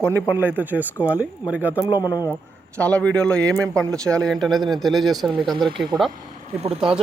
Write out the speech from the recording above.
కొన్ని పనులు అయితే చేసుకోవాలి. మరి గతంలో మనము చాలా వీడియోల్లో ఏమేం పనులు చేయాలి ఏంటనేది నేను తెలియజేస్తాను మీకు అందరికీ కూడా. ఇప్పుడు తాజా.